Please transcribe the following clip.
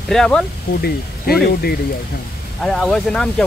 Travel Kudi, KUDI। हाँ। अरे वैसे नाम क्या?